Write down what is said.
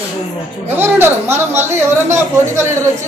ఎవరు ఉండరు. మనం మళ్ళీ ఎవరన్నా పొలిటికల్ లీడర్ వచ్చి.